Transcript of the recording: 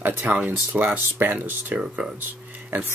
Italian slash Spanish tarot cards. And